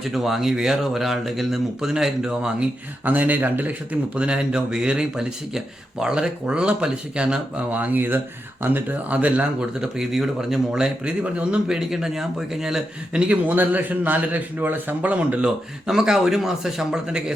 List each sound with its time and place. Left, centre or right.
0.0 s speech: centre
3.0 s speech: right
7.7 s a man's voice: right
9.0 s speech: right
9.8 s speech: centre
11.2 s speech: right
11.7 s speech: centre
13.1 s speech: right
13.6 s a man's voice: right
15.9 s speech: centre